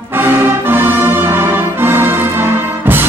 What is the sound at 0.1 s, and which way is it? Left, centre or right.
Music, right.